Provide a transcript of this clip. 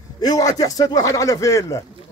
اوعى تحسد واحد على فيلا.